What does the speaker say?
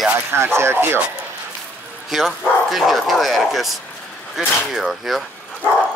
Eye contact, heel. Heel, good heel, heel, Atticus. Good heel, heel.